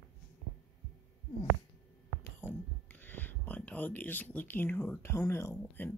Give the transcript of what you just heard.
My dog is licking her toenail and